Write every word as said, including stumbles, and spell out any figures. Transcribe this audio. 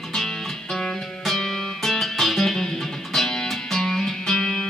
(no speech)